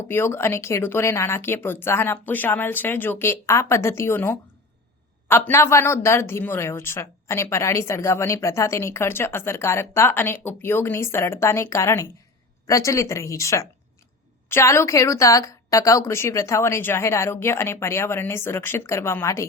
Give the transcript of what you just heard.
ઉપયોગ અને ખેડૂતોને નાણાકીય પ્રોત્સાહન આપવું શામેલ છે. જો કે આ પદ્ધતિઓનો અપનાવવાનો દર ધીમો રહ્યો છે અને પરાળી સળગાવવાની પ્રથા તેની ખર્ચ અસરકારકતા અને ઉપયોગની સરળતાને કારણે પ્રચલિત રહી છે. ચાલુ ખેડૂત આગ, ટકાઉ કૃષિ પ્રથાઓ અને જાહેર આરોગ્ય અને પર્યાવરણને સુરક્ષિત કરવા માટે.